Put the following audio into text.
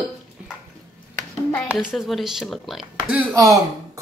This is what it should look like. This is